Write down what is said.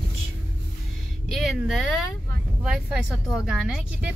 Endi Wi-Fi sotib olgani.